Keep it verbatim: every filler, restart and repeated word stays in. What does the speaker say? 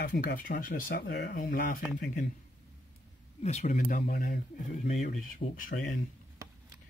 From Gaff's Tarantula sat there at home laughing, thinking this would have been done by now. If it was me, it would have just walked straight in.